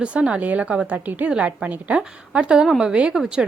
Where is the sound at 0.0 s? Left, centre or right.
Right.